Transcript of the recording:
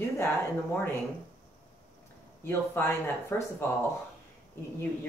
Do that in the morning, you'll find that, first of all,